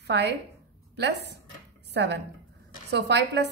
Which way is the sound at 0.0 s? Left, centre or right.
Right.